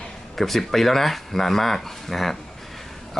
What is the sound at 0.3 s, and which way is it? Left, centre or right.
Speech, centre.